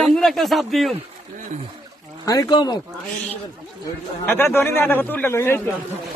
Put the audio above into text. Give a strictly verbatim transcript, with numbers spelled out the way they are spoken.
আমরা একটা সাপ দিও আমি কম হোক। এটা ধনী না, এটা উল্টা লই।